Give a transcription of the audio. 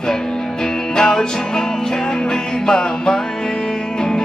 Now that you all can read my mind.